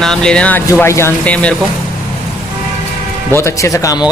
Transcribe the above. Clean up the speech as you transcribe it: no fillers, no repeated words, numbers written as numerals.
नाम ले लेना, अज्जू भाई जानते हैं मेरे को, बहुत अच्छे से काम होगा।